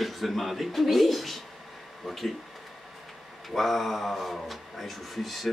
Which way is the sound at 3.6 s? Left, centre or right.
Centre.